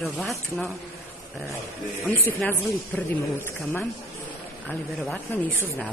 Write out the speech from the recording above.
Verovatno, oni su ih nazvali prvim lutkama, ali verovatno nisu znali.